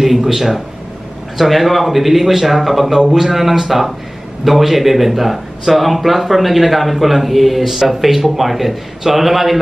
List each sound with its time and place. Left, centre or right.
0.0 s a man's voice: centre